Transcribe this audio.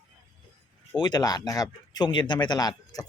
อุ้ยตลาดนะครับ ช่วงเย็นทำไมตลาดกับ